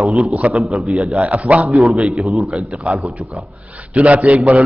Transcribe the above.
हुजूर को ख़त्म कर दिया जाए। अफवाह भी उड़ गई कि हुजूर का इंतकाल हो चुका। चुनाचे एक मरहले।